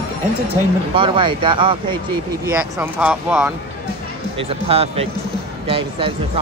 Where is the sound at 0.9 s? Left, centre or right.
Centre.